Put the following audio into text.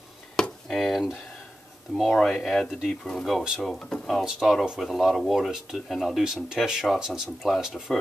And the more I add, the deeper it'll go. So I'll start off with a lot of water, and I'll do some test shots on some plaster first.